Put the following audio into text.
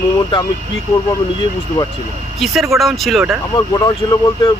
মুমেন্টে আমি কি করব আমি নিজেই বুঝতে পারছি না। কিসের গোডাউন ছিল ওটা? আমার গোডাউন ছিল বলতে।